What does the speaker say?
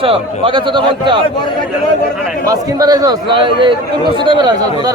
পাকা 1450। মাছ কিনবার আইছস না? কোন কোন সুতাই বেড়াইছস?